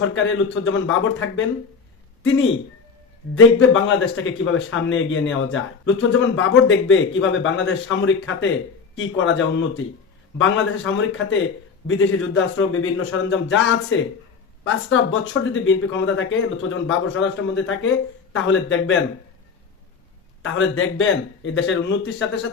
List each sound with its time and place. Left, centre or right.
0.0 s a man's voice: left
3.3 s a man's voice: left
20.4 s a man's voice: left